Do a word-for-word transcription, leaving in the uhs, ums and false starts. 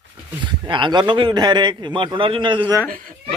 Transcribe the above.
अंगावर नको येऊ डायरेक्ट, मग तोंडावर ना तुझा.